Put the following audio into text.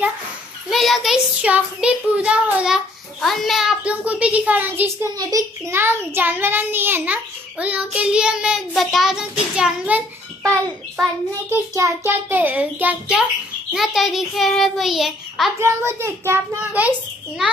मेरा गाइस शौक भी पूरा हो रहा और मैं आप लोगों को भी दिखा रहा हूँ। जिसको भी ना जानवर नहीं है ना, उन लोगों के लिए मैं बता रहा हूँ कि जानवर पालने के क्या क्या ना तरीके हैं। वो ये आप लोगों को देखते हैं। आप लोगों गाइस ना।